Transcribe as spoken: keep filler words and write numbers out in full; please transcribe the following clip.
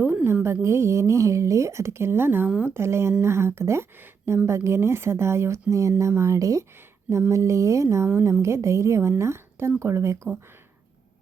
ನಮ್ಮ ಬಗ್ಗೆ ಏನೇ ಹೇಳಲಿ, ಅದಕ್ಕೆಲ್ಲ ನಾವು ತಲೆಯನ್ನು ಹಾಕದೆ ನಮ್ಮ ಬಗ್ಗೆಯೇ ಸದಾ ಯೋಚನೆಯನ್ನು ಮಾಡಿ ನಮ್ಮಲ್ಲಿಯೇ ನಾವು ನಮಗೆ ಧೈರ್ಯವನ್ನು ತಂದುಕೊಳ್ಬೇಕು.